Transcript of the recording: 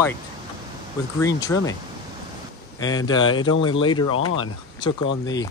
White with green trimming. And it only later on took on the